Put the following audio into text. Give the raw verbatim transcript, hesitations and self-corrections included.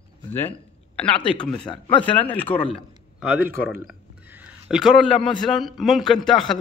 زين، نعطيكم مثال، مثلا الكورولا، هذه الكورولا، الكورولا مثلا ممكن تاخذ.